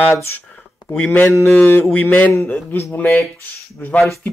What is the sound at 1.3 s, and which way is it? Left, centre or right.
A man's voice, left.